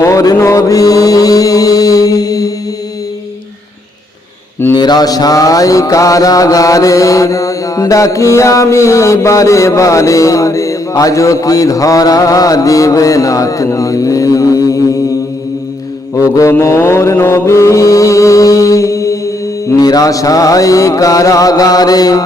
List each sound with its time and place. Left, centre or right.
0.0 s mantra: left
4.7 s mantra: left
16.1 s mantra: left
16.5 s mantra: left